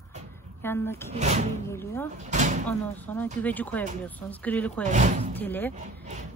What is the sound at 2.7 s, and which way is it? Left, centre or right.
Speech, centre.